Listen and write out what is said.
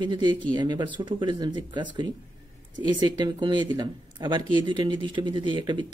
বিন্দু দিয়ে কি আমি আবার ছোট করে যদি কাজ করি, এই সাইডটা আমি কমিয়ে দিলাম, আবার কি এই দুইটা নির্দিষ্ট বিন্দু দিয়ে একটা বৃত্ত।